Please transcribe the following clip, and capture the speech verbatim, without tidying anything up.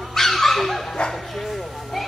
The uh, material on them.